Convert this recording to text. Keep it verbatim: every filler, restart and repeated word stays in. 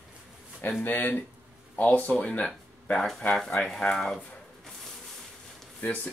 And then also in that backpack I have, this.